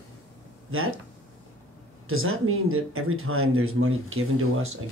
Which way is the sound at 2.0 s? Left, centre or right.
Right.